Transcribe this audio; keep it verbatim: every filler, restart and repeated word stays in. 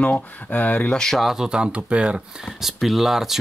Eh, rilasciato, tanto per spillarci.